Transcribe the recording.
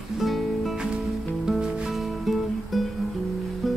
(no speech)